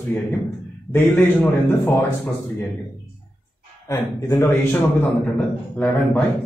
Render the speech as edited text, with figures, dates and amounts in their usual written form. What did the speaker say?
3 ആയിരിക്കും. Daily age എന്ന് പറയുന്നത് 4x plus 3 ആയിരിക്കും. ആൻഡ് ഇതിന്റെ റേഷ്യോ നമുക്ക് തന്നിട്ടുണ്ട് 11 ബൈ.